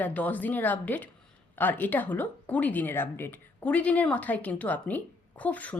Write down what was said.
10 দিনের আপডেট, আর এটা হলো 20 দিনের আপডেট। 20 দিনের মাথায় কিন্তু আপনি খুব সুন্দর।